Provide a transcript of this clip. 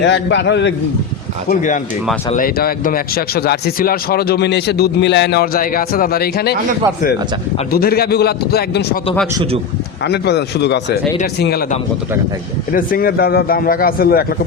একবার 18 full guarantee. মাশাআল্লাহ, এটাও একদম 100 100 জার্সি ছিল। আর সরজমিনে এসে দুধ মিলায় নেওয়ার জায়গা আছে দাদার এখানে। 100%। আচ্ছা, আর দুধের গাভিগুলো তো একদম শতভাগ সুযোগ। 100% সুযোগ আছে। আচ্ছা, এটার সিঙ্গেলের দাম কত টাকা থাকবে? এটা সিঙ্গেল দাদা দাম রাখা আছে 1 লক্ষ।